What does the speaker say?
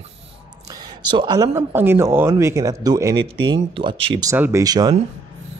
So alam ng Panginoon, we cannot do anything to achieve salvation.